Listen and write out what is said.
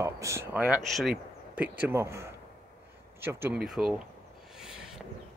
Tops. I actually picked them off, which I've done before.